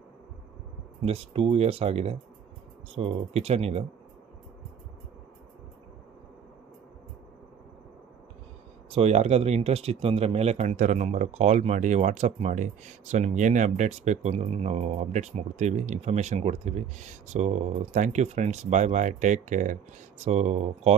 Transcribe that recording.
Just 2 years ಆಗಿದೆ. So kitchen ಇದು. So ಯಾರಿಗಾದ್ರೂ ಇಂಟ್ರೆಸ್ಟ್ ಇತ್ತು ಅಂದರೆ ಮೇಲೆ ಕಾಣ್ತಾ ಇರೋ ನಂಬರು ಕಾಲ್ ಮಾಡಿ, ವಾಟ್ಸಪ್ ಮಾಡಿ. ಸೊ ನಿಮ್ಗೆ ಏನೇ ಅಪ್ಡೇಟ್ಸ್ ಬೇಕು ಅಂದ್ರೂ ನಾವು ಅಪ್ಡೇಟ್ಸ್ ಕೊಡ್ತೀವಿ, ಇನ್ಫಾರ್ಮೇಷನ್ ಕೊಡ್ತೀವಿ. So thank you friends, bye bye, take care. So call.